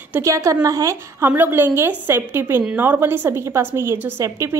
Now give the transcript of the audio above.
तो क्या करना है, हम लोग लेंगे safety pin. Normally सभी के पास में ये जो सेफ्टी पिन।